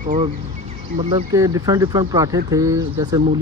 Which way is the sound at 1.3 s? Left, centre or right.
Centre.